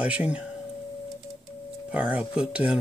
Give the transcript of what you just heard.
Flashing. Power output 10